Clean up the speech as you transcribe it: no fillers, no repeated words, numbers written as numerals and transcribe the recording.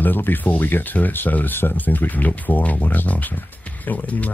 Little before we get to it, so there's certain things we can look for or whatever or something.